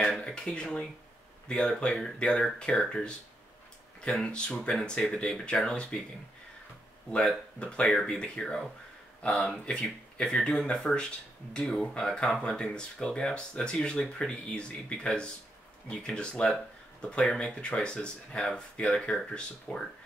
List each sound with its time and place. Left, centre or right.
0.2 s speech: centre
7.1 s speech: centre
8.1 s speech: centre
10.2 s speech: centre